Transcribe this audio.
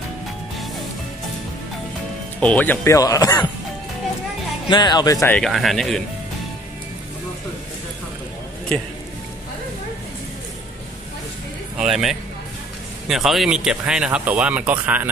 โอ้ยอย่างเปรี้ยวอ่ะ น่าเอาไปใส่กับอาหารอย่างอื่น โอเค เอาอะไรไหม เนี่ยเขาจะมีเก็บให้นะครับ แต่ว่ามันก็คะนะ